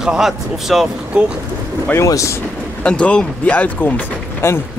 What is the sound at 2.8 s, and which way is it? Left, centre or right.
Speech, centre.